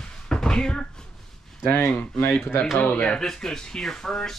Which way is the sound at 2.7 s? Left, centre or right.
Left.